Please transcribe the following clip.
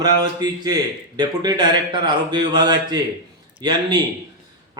अमरावतीचे deputy director आरोग्य विभागाचे यांनी.